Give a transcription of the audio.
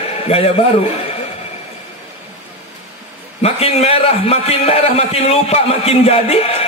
Gaya baru. Makin merah, makin merah, makin lupa, makin jadi.